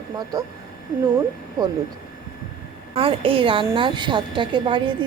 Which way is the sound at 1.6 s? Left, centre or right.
Centre.